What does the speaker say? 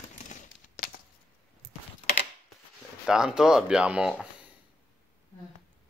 Intanto abbiamo.